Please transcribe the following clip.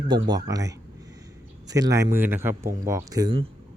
บ่งบอกอะไร เส้นลายมือนะครับบ่งบอกถึง